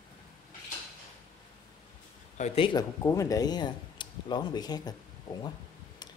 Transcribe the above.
Hơi tiếc là khúc cuối mình để lố nó bị khét rồi, uổng quá.